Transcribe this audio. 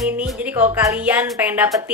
Ini. Jadi kalau kalian pengen dapetin